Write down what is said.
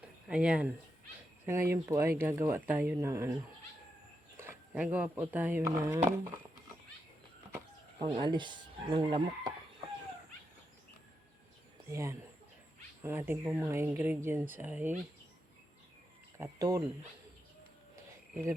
Ayan. Sa ngayon po ay gagawa tayo ng ano. Gagawa po tayo ng pangalis ng lamok. Ayan. Ang ating po mga ingredients ay katol. Ito.